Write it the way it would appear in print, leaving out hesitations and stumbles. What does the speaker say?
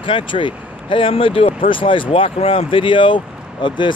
Country. Hey, I'm going to do a personalized walk around video of this.